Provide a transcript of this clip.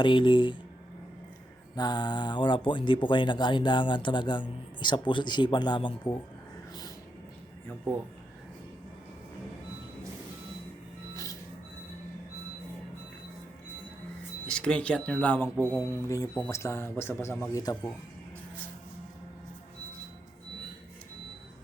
Sarili na wala po, hindi po kayo nag-alinlangan, talagang isa puso't isipan lamang po. Yan po. Screenshot nyo lamang po kung hindi nyo po basta-basta makita po.